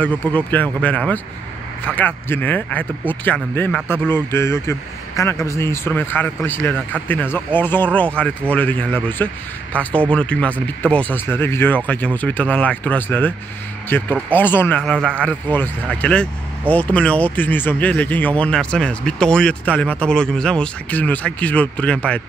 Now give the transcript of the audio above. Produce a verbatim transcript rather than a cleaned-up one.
Упаковка ham qilib beramiz. Faqatgina aytib o'tganimdek, motoblokda yoki qanaqa bizni instrument xarid qilishinglardan qat'iy nazar arzonroq xarid qilib oladiganlar bo'lsa, pastda obuna tugmasini bitta bosasizlarda, video yoqayotgan bo'lsa bittadan like turasizlarda, kelib turib arzon narxlarda xarid qilib olasizlar. Akalar, olti million olti yuz ming so'mga, lekin yomon narsa emas. Bitta o'n yettitalik motoblokimiz ham o'zi sakkiz million sakkiz yuz bo'lib turgan payt.